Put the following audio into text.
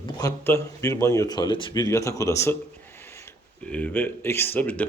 Bu katta bir banyo, tuvalet, bir yatak odası ve ekstra bir depo.